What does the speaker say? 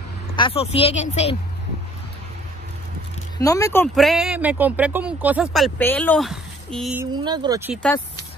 Asosiéguense. No me compré, me compré como cosas para el pelo y unas brochitas.